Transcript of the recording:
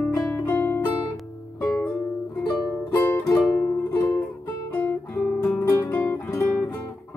(no speech)